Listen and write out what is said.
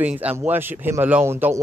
And worship Him alone. Don't